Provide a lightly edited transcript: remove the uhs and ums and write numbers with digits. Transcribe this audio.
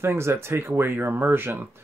Things that take away your immersion.